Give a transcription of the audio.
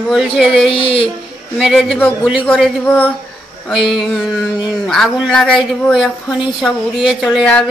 বলছে এই মেরে দিব, গুলি করে দিব, ওই আগুন লাগাই দিব, এক্ষুনি সব উড়িয়ে চলে যাবে।